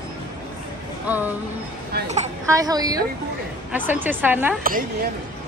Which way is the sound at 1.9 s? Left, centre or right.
Right.